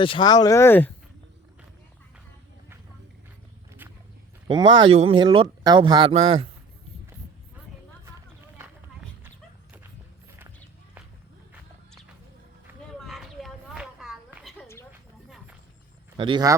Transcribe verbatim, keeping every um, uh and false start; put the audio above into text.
เช้าเลย ผมว่าอยู่ผมเห็นรถแอลผาดมา สวัสดีครับ